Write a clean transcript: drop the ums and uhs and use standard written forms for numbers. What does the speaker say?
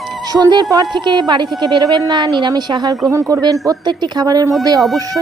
সন্ধ্যের পর থেকে বাড়ি থেকে বেরোবেন না, নিরামিষ আহার গ্রহণ করবেন। প্রত্যেকটি খাবারের মধ্যে অবশ্যই।